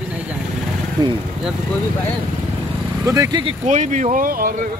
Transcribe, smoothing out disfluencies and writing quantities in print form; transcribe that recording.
नहीं जाएंगे। जब कोई भी पाए तो देखिए कि कोई भी हो और।